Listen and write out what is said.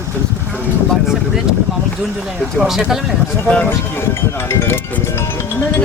మామూలు June July వర్షాకాలంలో కదా.